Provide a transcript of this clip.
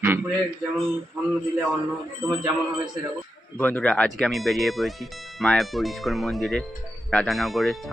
দুপুরে যেমন অন্ন দিলে অন্ন তোমার যেমন হবে সেরকম। বন্ধুরা, আজকে আমি বেরিয়ে পড়েছি মায়াপুর ইস্কন মন্দিরে রাধানগরের।